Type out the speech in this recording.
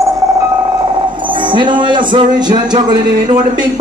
You know you're so original juggling, you know the big.